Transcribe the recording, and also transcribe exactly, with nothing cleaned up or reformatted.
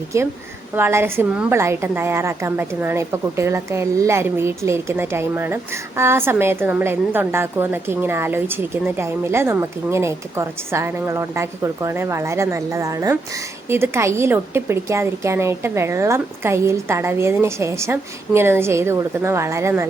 വളരെ സിമ്പിളായിട്ടും തയ്യാറാക്കാൻ പറ്റുന്നതാണ്. ഇപ്പോൾ കുട്ടികളൊക്കെ എല്ലാവരും വീട്ടിലിരിക്കുന്ന ടൈമാണ്. ആ സമയത്ത് നമ്മൾ എന്തുണ്ടാക്കുമെന്നൊക്കെ ഇങ്ങനെ ആലോചിച്ചിരിക്കുന്ന ടൈമിൽ നമുക്കിങ്ങനെയൊക്കെ കുറച്ച് സാധനങ്ങൾ ഉണ്ടാക്കി കൊടുക്കുകയാണെങ്കിൽ വളരെ നല്ലതാണ്. ഇത് കയ്യിൽ ഒട്ടിപ്പിടിക്കാതിരിക്കാനായിട്ട് വെള്ളം കയ്യിൽ തടവിയതിന് ശേഷം ഇങ്ങനെ ഒന്ന് ചെയ്ത് കൊടുക്കുന്നത് വളരെ നല്ല.